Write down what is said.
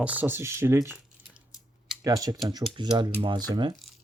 Hassas işçilik. Gerçekten çok güzel bir malzeme.